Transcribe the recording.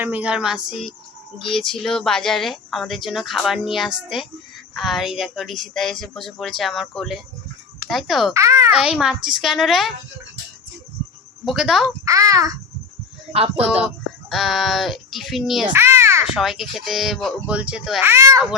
মেঘার মাসি গিয়েছিল বাজারে আমাদের জন্য খাবার নিয়ে আসতে। আর এই দেখো ঋষিতা এসে বসে পড়েছে আমার কোলে, তাই তো? এই মারছিস কেন রে? বকে দাও। তো টিফিন নিয়ে এসছে, সবাইকে খেতে বলছে, তো খাবো।